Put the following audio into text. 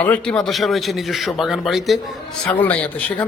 আরও একটি মাদ্রাসা রয়েছে নিজস্ব বাগান বাড়িতে ছাগলনাইয়াতে। সেখান।